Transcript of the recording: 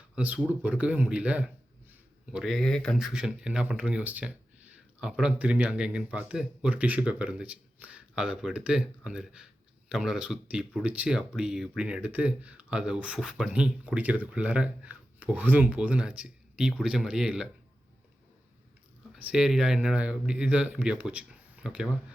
அந்த சூடு பொறுக்கவே முடியல. ஒரே கன்ஃபியூஷன், என்ன பண்ணுறதுன்னு யோசித்தேன். அப்புறம் திரும்பி அங்கே இங்கேன்னு பார்த்து ஒரு டிஷ்யூ பேப்பர் இருந்துச்சு. அதை போய் எடுத்து அந்த டம்ளரை சுற்றி பிடிச்சி அப்படி இப்படின்னு எடுத்து அதை உஃப் உஃப் பண்ணி குடிக்கிறதுக்குள்ளார போதும் போதும்னு ஆச்சு. டீ குடித்த மாதிரியே இல்லை. சரிடா என்னடா இப்படி இதை இப்படியா போச்சு. ஓகேவா?